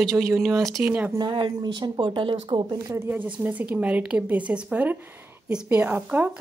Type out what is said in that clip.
जो यूनिवर्सिटी ने अपना एडमिशन पोर्टल है उसको ओपन कर दिया, जिसमें से कि मेरिट के बेसिस पर इस पर आपका।